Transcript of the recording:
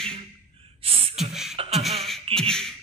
Sa akin.